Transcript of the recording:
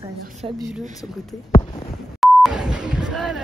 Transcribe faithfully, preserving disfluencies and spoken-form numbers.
Ça a l'air fabuleux de son côté.